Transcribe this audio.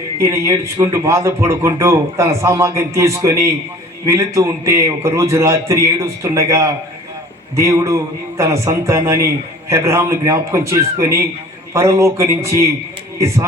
ఈయన ఏడ్చుకుంటూ బాధపడుకుంటూ తన సామాగ్రిని తీసుకొని వెళుతూ ఉంటే ఒకరోజు రాత్రి ఏడుస్తుండగా దేవుడు తన సంతానాన్ని అబ్రహామును జ్ఞాపకం చేసుకొని పరలోకం నుంచి.